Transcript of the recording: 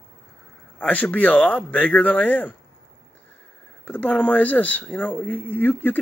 I should be a lot bigger than I am. But the bottom line is this, you know, you can.